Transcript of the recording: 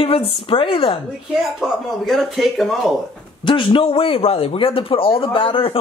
Even spray them. We can't pop them out. We got to take them out. There's no way, Riley. We got to put all the batter.